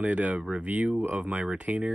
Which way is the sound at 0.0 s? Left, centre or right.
Right.